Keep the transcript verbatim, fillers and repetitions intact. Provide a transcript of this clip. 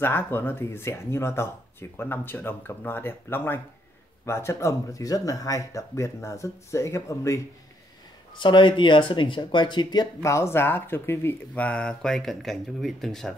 Giá của nó thì rẻ như loa tàu, chỉ có năm triệu đồng, cầm loa đẹp long lanh và chất âm thì rất là hay, đặc biệt là rất dễ ghép âm ly. Sau đây thì Sơn Đỉnh sẽ quay chi tiết báo giá cho quý vị và quay cận cảnh cho quý vị từng sản.